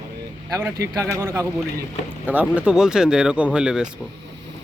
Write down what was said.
এখনো ঠিকঠাক এখনো কাকু বলিনি। কারণ আপনি তো বলছেন যে এরকম হইলে বেচবো।